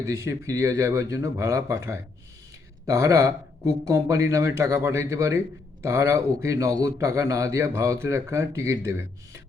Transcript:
দেশে ফিরিয়া যাইবার জন্য ভাড়া পাঠায়। তাহারা কুক কোম্পানির নামে টাকা পাঠাইতে পারে। তাহারা ওকে নগদ টাকা না দিয়া ভারতের একখানা টিকিট দেবে।